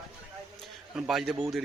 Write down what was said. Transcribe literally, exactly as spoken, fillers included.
কারণ বাজতে বহু দেরি।